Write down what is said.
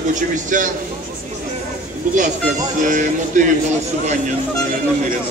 Робочі місця. Будь ласка, з мотивів голосування Немиря.